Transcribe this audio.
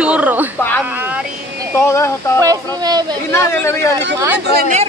Churro. Pan, todo eso estaba. Pues sí, y nadie le había dicho que comprara.